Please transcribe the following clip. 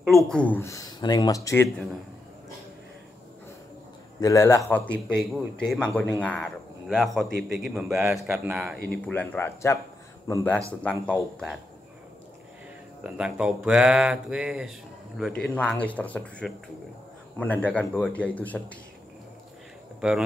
Lugu ning masjid ngono. Delalah khotibe iku dhewe manggon ning ngarep. Lah khotibe iki membahas, karena ini bulan Rajab, membahas tentang taubat. Tentang taubat wis lho, dia nangis tersedu-sedu, menandakan bahwa dia itu sedih. Baru.